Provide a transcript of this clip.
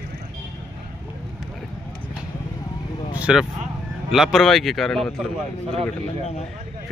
सिर्फ लापरवाही के कारण मतलब दुर्घटना।